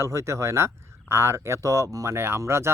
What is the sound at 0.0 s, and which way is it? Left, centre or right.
Speech, right.